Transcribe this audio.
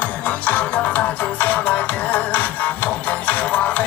你徜徉在金色麦田，冬天雪花飞。